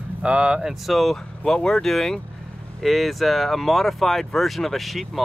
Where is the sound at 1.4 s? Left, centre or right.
Centre.